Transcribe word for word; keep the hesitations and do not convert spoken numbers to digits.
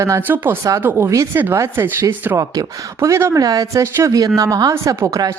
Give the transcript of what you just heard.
На цю посаду у віці двадцять шість років. Повідомляється, що він намагався покращити